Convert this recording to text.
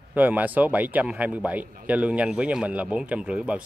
Rồi mã số 727, giao lưu nhanh với nhà mình là 450 bao.